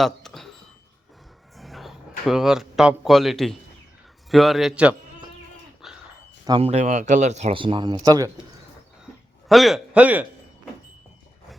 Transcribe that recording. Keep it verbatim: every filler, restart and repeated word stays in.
Pure top quality, pure H F. तांबडे colour थोडासा normal. चल ग, हल ग, हल ग.